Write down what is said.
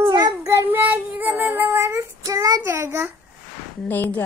जब गर्मी आएगी कोरोना वायरस चला जाएगा। नहीं।